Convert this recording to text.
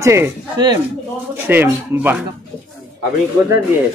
Same same, বাহ। আপনি কোথা দিয়ে?